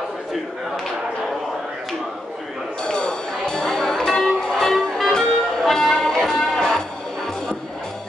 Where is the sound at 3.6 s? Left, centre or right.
Left.